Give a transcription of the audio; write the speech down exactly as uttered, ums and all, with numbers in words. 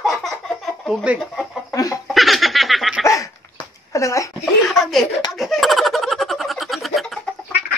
Tubig. Ano nga? Okay, okay.